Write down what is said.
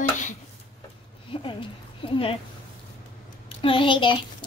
Hey there.